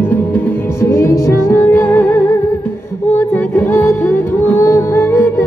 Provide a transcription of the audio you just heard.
心上人，我在可可托海。